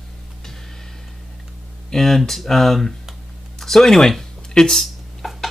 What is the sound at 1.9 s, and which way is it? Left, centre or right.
Speech, centre.